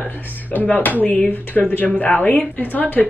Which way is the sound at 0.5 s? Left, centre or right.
Left.